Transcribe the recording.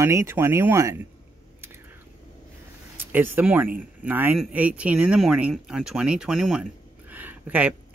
2021. It's the morning, 9:18 in the morning on 2021. Okay.